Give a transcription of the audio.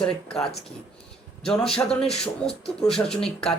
কাজ কি? জনসাধারণের সমস্ত প্রশাসনিক কাজ।